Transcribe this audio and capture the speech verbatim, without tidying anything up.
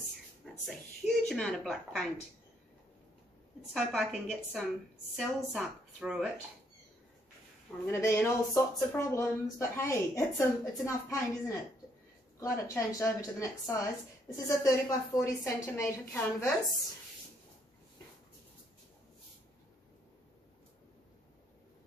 That's a huge amount of black paint. Let's hope I can get some cells up through it. I'm gonna be in all sorts of problems, but hey, it's, a, it's enough paint, isn't it? Glad I changed over to the next size. This is a thirty by forty centimetre canvas.